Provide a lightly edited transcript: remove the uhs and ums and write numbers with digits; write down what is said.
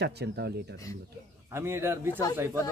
চাচ্ছেন তাহলে এটা মূলত? আমি এটার বিচার চাই।